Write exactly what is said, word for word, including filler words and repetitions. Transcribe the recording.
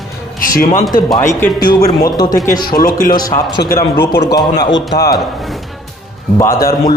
সীমান্তে বাইকের টিউবের মধ্য থেকে ষোলো কিলো সাতশো গ্রাম রূপোর গহনা উদ্ধার। বাজার মূল্য।